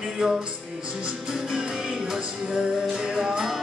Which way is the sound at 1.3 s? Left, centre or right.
Centre.